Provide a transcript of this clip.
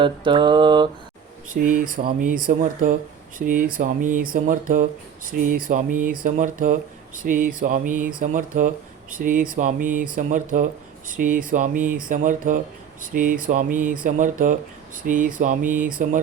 Datta. Shri Swami Samarth, Shri Swami Samarth, Shri Swami Samarth, Shri Swami Samarth, Shri Swami Samarth, Shri Swami Samarth, Shri Swami Samarth, Shri Swami Samarth.